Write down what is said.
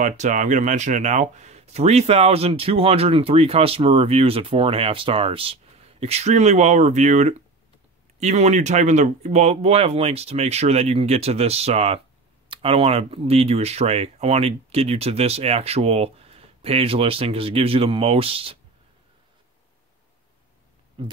But I'm going to mention it now. 3,203 customer reviews at 4.5 stars. Extremely well reviewed. Even when you type in the... Well, we'll have links to make sure that you can get to this. I don't want to lead you astray. I want to get you to this actual page listing because it gives you the most.